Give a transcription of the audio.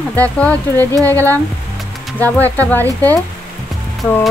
দেখো একটু রেডি হয়ে গেলাম, যাব একটা বাড়িতে। তো।